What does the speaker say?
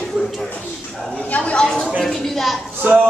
Yeah, we also can do that. So.